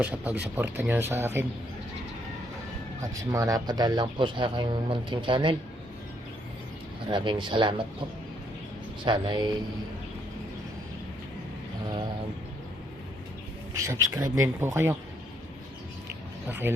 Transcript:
Sa pagsuporta nyo sa akin. At sa mga napadaan lang po sa aking munting channel. Maraming salamat po. Sana ay subscribe din po kayo.